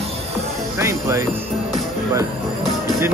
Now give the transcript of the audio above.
Same place, but it didn't.